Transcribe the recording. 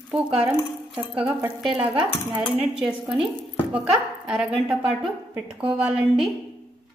ఉప్పు కారం చక్కగా పట్టేలాగా మ్యారినేట్ చేసుకొని ఒక అరగంట పాటు పెట్టుకోవాలండి.